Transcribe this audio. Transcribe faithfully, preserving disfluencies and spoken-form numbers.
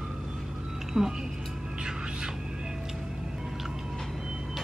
One, two, three.